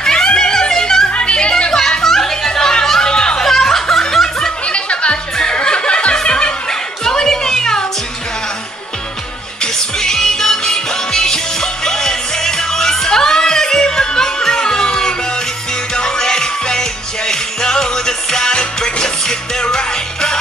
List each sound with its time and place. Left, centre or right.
0.0 s a sound: centre
1.0 s music: left
3.4 s snicker: centre
4.1 s music: centre
4.6 s music: left
7.1 s a sound: centre
9.6 s music: centre